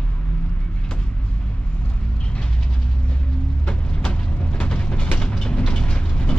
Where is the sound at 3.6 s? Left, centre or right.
Left.